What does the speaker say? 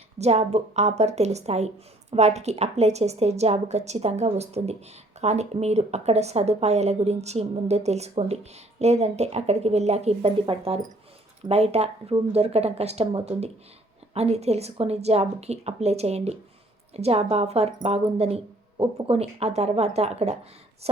Job offer తెలుస్తాయి. వాటికి apply చేస్తే జాబ్ ఖచ్చితంగా వస్తుంది. కానీ మీరు అక్కడ సదుపాయాల గురించి ముందే తెలుసుకోండి. లేదంటే అక్కడికి వెళ్ళాక ఇబ్బంది పడతారు. బయట రూమ్ దొరకడం కష్టమవుతుంది అని తెలుసుకొని జాబ్కి అప్లై చేయండి. జాబ్ ఆఫర్ బాగుందని ఒప్పుకొని ఆ తర్వాత అక్కడ.